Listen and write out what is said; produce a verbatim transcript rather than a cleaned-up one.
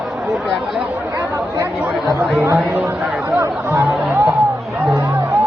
โอเคไหม ทางฝั่งหนึ่ง